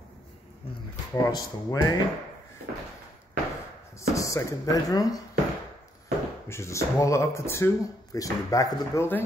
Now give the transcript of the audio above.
And across the way, it's the second bedroom, which is the smaller of the two, facing the back of the building.